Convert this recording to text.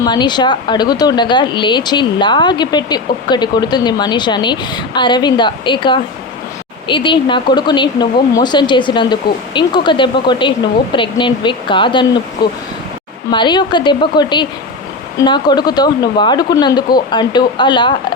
మనీష అడుగుతుండగా లేచి లాగిపెట్టి ఒక్కటి కొడుతుంది మనీషాని అరవింద. ఇక ఇది నా కొడుకుని నువ్వు మోసం చేసినందుకు, ఇంకొక దెబ్బ కొట్టి నువ్వు ప్రెగ్నెంట్వి కాదన్నుకు, మరి ఒక దెబ్బ కొట్టి నా కొడుకుతో నువ్వు ఆడుకున్నందుకు అంటూ అలా.